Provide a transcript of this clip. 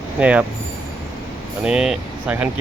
นี่ครับ ตอนนี้ใส่คัน